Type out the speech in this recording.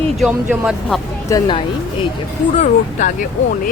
জমজমাট ভাবটা নাই। এই যে পুরো রোডটা আগে অনেক।